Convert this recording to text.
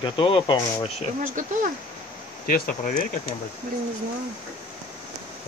Готово, по-моему, вообще. Думаешь, готово? Тесто проверь как-нибудь. Блин, не знаю.